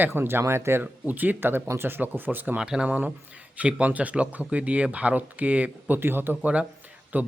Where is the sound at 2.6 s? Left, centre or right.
Centre.